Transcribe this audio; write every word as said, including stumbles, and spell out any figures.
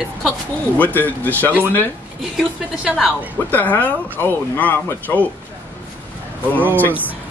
It's cooked food. With the, the shell in there? You spit the shell out. What the hell? Oh, nah, I'm a choke. Hold on, I'm taking.